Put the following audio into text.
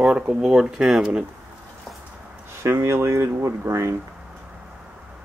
Particleboard cabinet. Simulated wood grain.